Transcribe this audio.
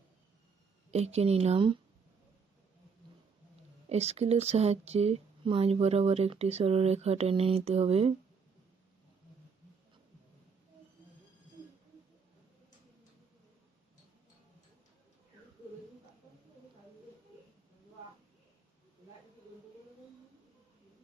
এঁকে নিলাম। স্কেলের সাহায্যে মাঝ বরাবর একটি সরলরেখা টেনে নিতে হবে।